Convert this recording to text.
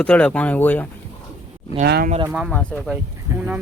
તળે પાણી હોય એમ. ને આ અમારા મામા છે ભાઈ, શું નામ?